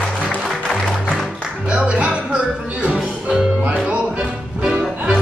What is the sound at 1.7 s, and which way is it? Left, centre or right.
Music, right.